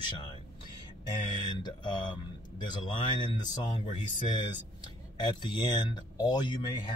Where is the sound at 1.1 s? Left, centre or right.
Centre.